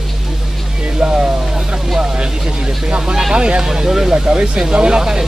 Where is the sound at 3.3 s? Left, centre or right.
Right.